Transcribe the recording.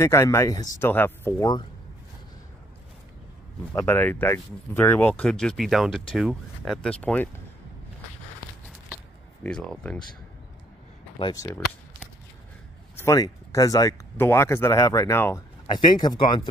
Think I might still have 4, but I very well could just be down to 2 at this point. These little things, lifesavers. It's funny because like the Wokas that I have right now, I think have gone